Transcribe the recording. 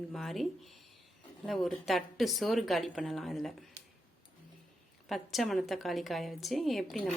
மாதிரி நல்லா ஒரு தட்டு சோறு காலி பண்ணலாம். இதில் பச்சை மணத்தக்காளி காய வச்சு எப்படி நம்ம.